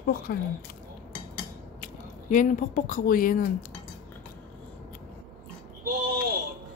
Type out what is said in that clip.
퍽퍽해요. 얘는 퍽퍽하고 얘는. 이거.